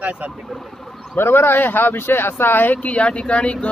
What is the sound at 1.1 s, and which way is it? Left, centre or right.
Speech, left.